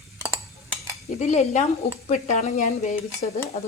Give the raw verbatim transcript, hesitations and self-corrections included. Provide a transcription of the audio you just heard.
ഇതിലെല്ലാം ഉപ്പിട്ടാണ് ഞാൻ വേവിച്ചത്. അത്.